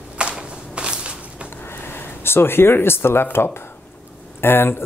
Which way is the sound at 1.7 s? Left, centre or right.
Left.